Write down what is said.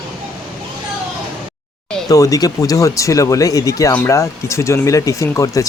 তো ওদিকে পুজো হচ্ছিল বলে এদিকে আমরা কিছুজন মিলে টিফিন করতে।